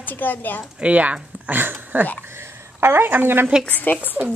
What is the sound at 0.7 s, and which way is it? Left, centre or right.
Speech, right.